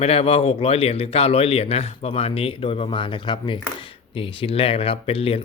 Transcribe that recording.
ไม่ได้ว่า 600 เหรียญหรือ 900 เหรียญนะ ประมาณนี้โดยประมาณนะครับ นี่ชิ้นแรกนะครับ เป็นเหรียญ